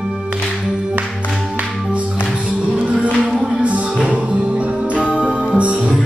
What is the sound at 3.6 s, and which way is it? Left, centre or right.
Music, right.